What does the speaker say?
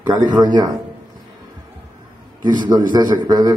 Καλή χρονιά. Κύριοι συντονιστές εκπαίδευσης,